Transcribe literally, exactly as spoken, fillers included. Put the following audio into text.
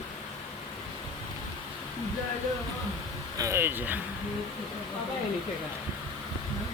এই যে।